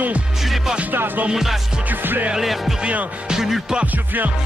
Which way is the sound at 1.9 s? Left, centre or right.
Right.